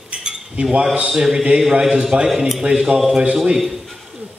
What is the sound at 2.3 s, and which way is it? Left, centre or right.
Speech, centre.